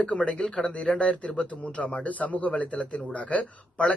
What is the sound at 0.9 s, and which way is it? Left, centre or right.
Speech, left.